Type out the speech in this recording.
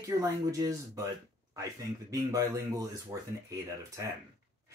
Your languages, but I think that being bilingual is worth an 8 out of 10.